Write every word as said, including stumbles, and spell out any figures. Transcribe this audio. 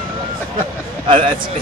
Uh, it's,